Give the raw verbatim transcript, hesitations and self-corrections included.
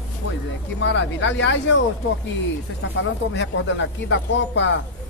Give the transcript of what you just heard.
Pois é, que maravilha. Aliás, eu estou aqui, você está falando, estou me recordando aqui da Copa.